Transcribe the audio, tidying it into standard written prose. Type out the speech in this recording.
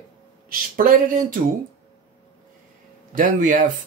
Split it in two. Then we have